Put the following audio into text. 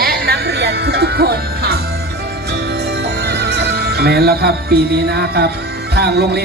และนักเรียนทุกๆคนค่ะ แม้นแล้วครับ ปีนี้นะครับ ทางโรงเรียน